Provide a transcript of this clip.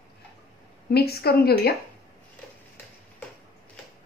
Mix करून घेऊया.